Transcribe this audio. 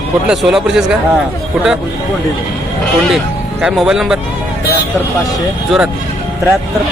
कुठलं, सोलापूरचेच का? कुठं? कोंडे. काय मोबाईल नंबर? 73500. जोरात. 73.